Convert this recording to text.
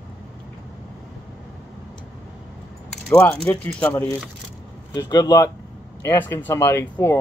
Go out and get you some of these. Just good luck asking somebody for